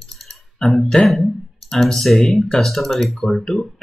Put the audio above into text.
And then I'm saying customer equal to